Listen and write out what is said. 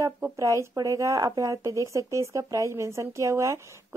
आपको प्राइस पड़ेगा, आप यहाँ पे देख सकते हैं इसका प्राइस मेंशन किया हुआ है।